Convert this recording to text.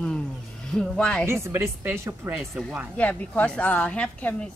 Why? This is very special place. Why? Yeah, because have.